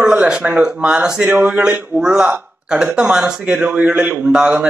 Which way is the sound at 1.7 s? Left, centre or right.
Right.